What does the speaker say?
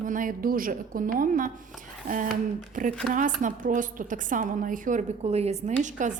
Вона є дуже економна, прекрасна, просто так само на iHerb, коли є знижка.